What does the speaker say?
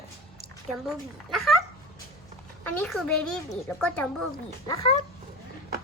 Jumbo Beach นะครับ อันนี้คือ Baby Beach แล้วก็ Jumbo Beach นะครับ